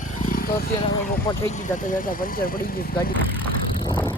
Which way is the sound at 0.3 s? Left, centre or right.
Left.